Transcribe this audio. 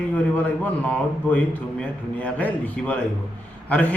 কি কৰিব লাগিব? নোট বহীত ধুনীয়াকৈ লিখিব লাগিব। আৰু সেই